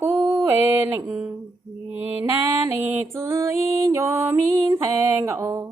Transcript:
Kuv leej nag leej txiv ib nyuag me ntxhais nkaus.